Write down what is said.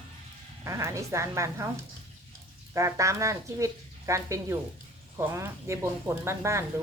อาหารอีสานบ้านเฮา ก็ตามนั้นชีวิตการเป็นอยู่ของยายบนคนบ้านๆหรือ